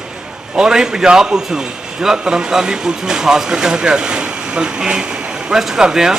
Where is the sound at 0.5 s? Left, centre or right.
Centre.